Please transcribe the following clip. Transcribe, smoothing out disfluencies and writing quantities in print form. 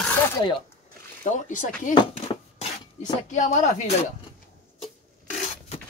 Certo aí, ó. Então isso aqui é uma maravilha aí, ó.